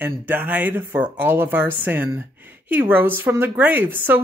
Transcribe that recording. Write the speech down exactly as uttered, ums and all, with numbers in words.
and died for all of our sin. He rose from the grave so